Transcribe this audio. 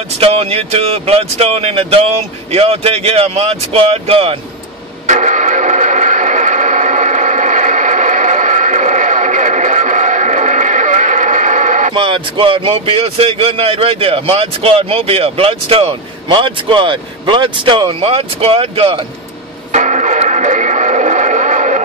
Bloodstone, YouTube, Bloodstone in the Dome. Y'all take care. Mod Squad gone. Mod Squad Mobile, say good night right there. Mod Squad Mobile, Bloodstone, Mod Squad, Bloodstone, Mod Squad gone.